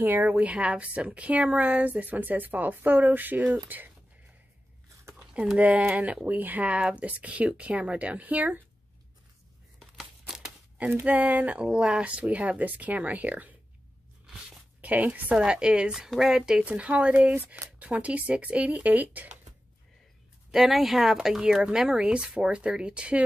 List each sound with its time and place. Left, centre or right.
0.0 s a woman's voice: right
6.2 s a woman's voice: right
9.9 s crumpling: centre
11.1 s speech: right
11.6 s speech: centre; by 13.6 s right
14.8 s a woman's voice: right
15.3 s speech: centre
16.6 s a woman's voice: right
20.5 s speech: centre; by 23.2 s right